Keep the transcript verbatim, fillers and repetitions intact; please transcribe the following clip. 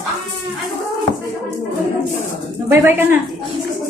Bye-bye ka na.